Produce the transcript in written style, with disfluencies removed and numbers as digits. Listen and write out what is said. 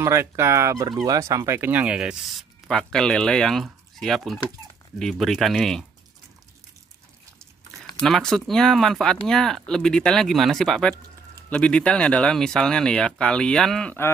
Mereka berdua sampai kenyang ya guys, pakai lele yang siap untuk diberikan ini. Nah, maksudnya manfaatnya lebih detailnya gimana sih Pak Pet? Lebih detailnya adalah misalnya nih ya, kalian